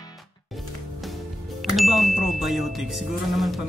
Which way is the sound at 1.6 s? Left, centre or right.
Centre.